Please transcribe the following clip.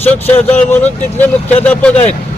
अशोक शेजाळ म्हणून तिथले मुख्याध्यापक आहेत.